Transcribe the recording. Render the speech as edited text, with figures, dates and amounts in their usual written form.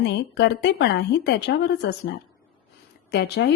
कर्तेपणाही त्याच्यावरच असणार. त्याच्याही.